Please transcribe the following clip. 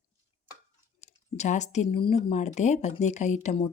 ಜಾಸ್ತಿ ನುಣ್ಣಗೆ ಮಾಡದೆ ಬದನೆಕಾಯಿ ಟೊಮೊಟೊ.